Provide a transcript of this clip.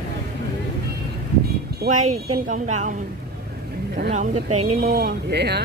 Quay trên cộng đồng. Cộng đồng cho tiền đi mua. Vậy hả?